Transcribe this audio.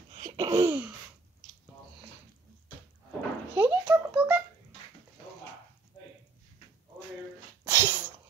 Should I do Toca Boca?